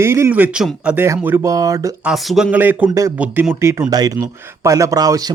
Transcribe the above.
ജയിലിൽ വെച്ചും അദ്ദേഹം ഒരുപാട് അസുഖങ്ങളെ കൊണ്ട് ബുദ്ധിമുട്ടിയിട്ടുണ്ടായിരുന്നു. പല പ്രാവശ്യം.